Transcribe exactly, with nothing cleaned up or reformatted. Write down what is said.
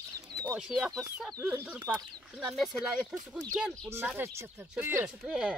O şey yapılsa büyündür bak. Şundan mesela ertesi gün gel bunları. Çıtır çıtır. Çıtır çıtır. He.